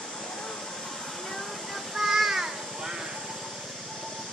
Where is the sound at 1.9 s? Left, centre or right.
Centre.